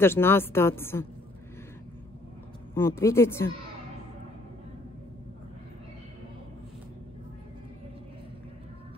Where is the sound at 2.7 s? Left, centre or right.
Centre.